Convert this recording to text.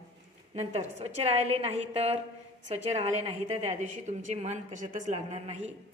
नंतर स्वच्छ राहिले नाही तर त्या दिवशी तुमचे मन कशातच लागणार नाही.